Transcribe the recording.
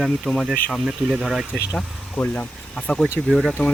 আমি তোমাদের সামনে তুলে ধরার চেষ্টা করলাম। আশা করছি ভিডিওটা তোমাদের।